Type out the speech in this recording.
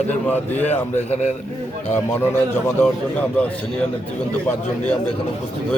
দিয়ে আমরা এখানে মনোনয়ন জমা দেওয়ার জন্য আমরা সিনিয়র নেতৃবৃন্দ 5 জন নিয়ে আমরা এখানে উপস্থিত।